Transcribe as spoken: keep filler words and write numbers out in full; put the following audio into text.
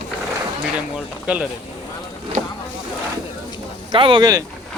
Medium gold colour आहे. काय भाव गेले?